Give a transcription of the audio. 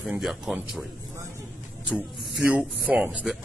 In their country to fill forms. They